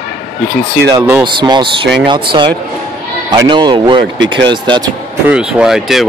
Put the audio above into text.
You can see that little small string outside. I know it'll work because that proves what I did.